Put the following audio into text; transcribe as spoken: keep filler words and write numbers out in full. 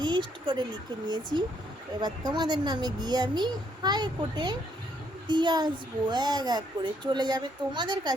List করে লিখে নিয়েছি। এবার তোমাদের নামে গিয়ে আমি হাইকোর্টে দিয়ে আসবো, এক এক করে চলে যাবে তোমাদের কাছে।